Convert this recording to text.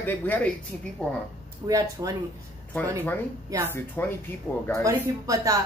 We had 18 people, huh? We had 20. 20? 20? Yeah. So 20 people, guys. 20 people, but that.